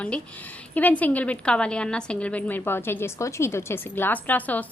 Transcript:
Even single bit కావాలి అన్న single bit మీరు పర్చేజ్ చేసుకోవచ్చు. ఇది వచ్చేసి గ్లాస్ బ్రాసో.